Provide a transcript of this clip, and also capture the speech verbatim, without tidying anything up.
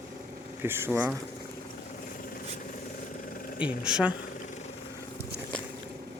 Пішла інша.